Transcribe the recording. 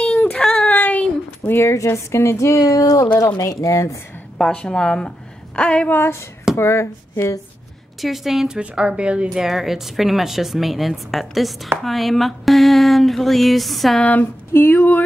Time! We are just gonna do a little maintenance Bausch & Lomb eye wash for his tear stains, which are barely there. It's pretty much just maintenance at this time. And we'll use some Pure.